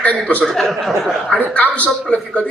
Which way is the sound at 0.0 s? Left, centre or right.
Left.